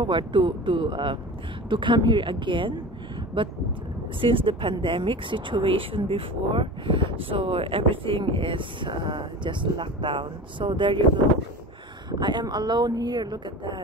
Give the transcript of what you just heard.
Forward to come here again, but since the pandemic situation before, so everything is just locked down. So there you go. I am alone here. Look at that.